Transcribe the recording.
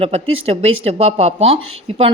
பற்றி step by ஸ்டெப்பாக பார்ப்போம். இப்போ.